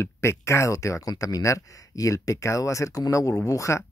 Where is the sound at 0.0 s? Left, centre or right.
Left.